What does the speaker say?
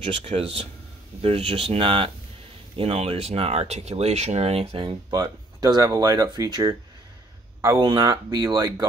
Just because there's just not, you know, there's not articulation or anything, but it does have a light up feature. I will not be like